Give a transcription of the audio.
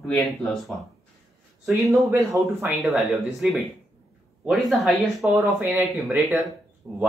2n plus 1. So you know well how to find the value of this limit. What is the highest power of n at numerator? 1.